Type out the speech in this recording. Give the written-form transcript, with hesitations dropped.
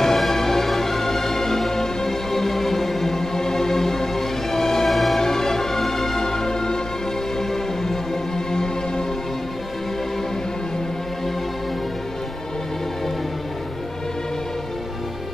(no speech)